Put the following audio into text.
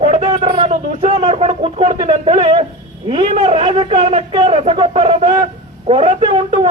ಕೊಡದೇ ಇದ್ರೆ ನಾನು ದೂಷಣೆ ಮಾಡ್ಕೊಂಡು ಕೂತ್ಕೊಡ್ತೀನಿ ಅಂತೇಳಿ ಈನ ರಾಜಕಾರಣಕ್ಕೆ ರಸಗೊಬ್ಬರದ ಕೊರತೆ ಉಂಟು.